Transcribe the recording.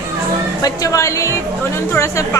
बच्चों वाली उन्होंने थोड़ा सा।